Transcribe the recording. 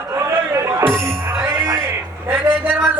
लय डेंजर माणूस.